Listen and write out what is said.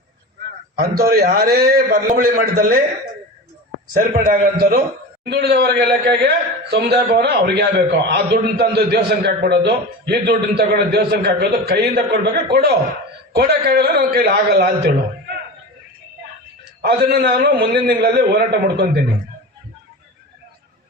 ಅಂಥವ್ರು ಯಾರೇ ಹೋಬಳಿ ಮಟ್ಟದಲ್ಲಿ ಸೇರ್ಪಡೆ ಆಗಂಥವ್ರು ಹಿಂದುಳಿದವರಿಗೆ ಇಲಾಖೆಗೆ ಸಮುದಾಯ ಭವನ ಅವ್ರಿಗೆ ಆಗ್ಬೇಕು. ಆ ದುಡ್ಡನ್ನ ತಂದು ದೇವಸ್ಥಾನಕ್ಕೆ ಹಾಕ್ಬಿಡೋದು, ಈ ದುಡ್ಡನ್ನ ತಗೊಂಡು ದೇವಸ್ಥಾನಕ್ಕೆ ಹಾಕೋದು, ಕೈಯಿಂದ ಕೊಡ್ಬೇಕಾ ಕೊಡು, ಕೊಡೋಕ್ಕಾಗಲ್ಲ ನನ್ನ ಕೈಲಿ ಆಗಲ್ಲ ಅಂತೇಳು. ಅದನ್ನು ನಾನು ಮುಂದಿನ ತಿಂಗಳಲ್ಲಿ ಹೋರಾಟ ಮಾಡ್ಕೊತೀನಿ.